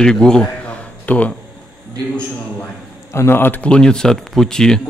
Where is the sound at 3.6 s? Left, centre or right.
Centre.